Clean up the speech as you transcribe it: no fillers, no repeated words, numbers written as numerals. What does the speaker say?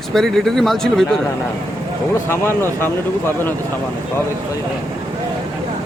Expiry ডেটেরই মাল ছিল ভিতরে? না না না, ওগুলো সামান্য, সামনেটুকু পাবেন হয়তো সামান্য, সব এক্সপায়ারি।